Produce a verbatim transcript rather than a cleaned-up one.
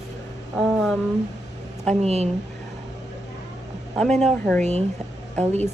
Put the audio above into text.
Um, I mean, I'm in no hurry. At least.